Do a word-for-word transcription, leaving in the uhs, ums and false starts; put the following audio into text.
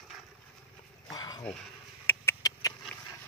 Wow.